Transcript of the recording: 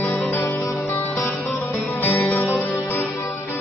(no speech)